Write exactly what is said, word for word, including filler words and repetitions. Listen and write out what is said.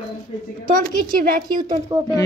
Tanto que tiver aqui, o tanto que eu vou pegar.